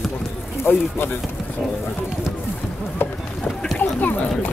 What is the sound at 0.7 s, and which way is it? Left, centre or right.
Speech, left.